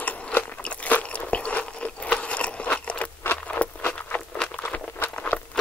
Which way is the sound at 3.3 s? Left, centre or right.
Left.